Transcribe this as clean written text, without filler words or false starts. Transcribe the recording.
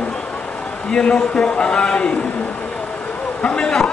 ये लोग तो अनाड़ी हैं। हमने कहा।